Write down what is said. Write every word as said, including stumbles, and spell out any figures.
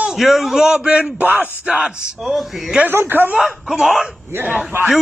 You robbing bastards! Okay. Get on camera, come on. Yeah. You.